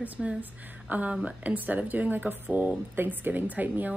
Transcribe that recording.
Christmas. Instead of doing like a full Thanksgiving type meal,